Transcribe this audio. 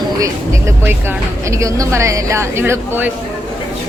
Movie നിങ്ങൾ പോയി കാണും. എനിക്കൊന്നും പറയാനില്ല, നിങ്ങൾ പോയി.